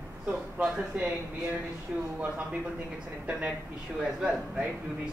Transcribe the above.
So processing, BNN issue, or some people think it's an internet issue as well, right? You